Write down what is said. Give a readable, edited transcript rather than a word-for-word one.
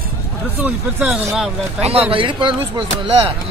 Dress கொஞ்சம் பெருசா இருந்தா. ஆமா, இடுப்பெல்லாம் லூஸ் பண்ண சொன்னல.